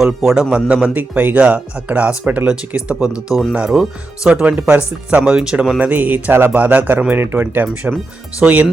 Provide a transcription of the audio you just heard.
కోల్పోవడం, 100 మందికి పైగా అక్కడ హాస్పిటల్లో చికిత్స పొందుతూ ఉన్నారు. సో అటువంటి పరిస్థితి సంభవించడం అన్నది చాలా బాధాకరమైనటువంటి అంశం. సో.